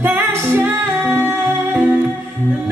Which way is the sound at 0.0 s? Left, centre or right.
Right.